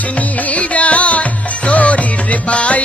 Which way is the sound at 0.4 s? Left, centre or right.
Left.